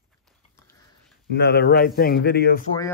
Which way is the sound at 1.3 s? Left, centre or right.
Left.